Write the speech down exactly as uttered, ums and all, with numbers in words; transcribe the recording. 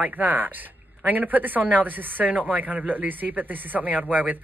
Like that. I'm gonna put this on now. This is so not my kind of look, Lucy, but this is something I'd wear with.